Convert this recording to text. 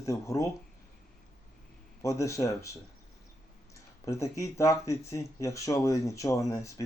В гру подешевше. При такій тактиці, якщо ви нічого не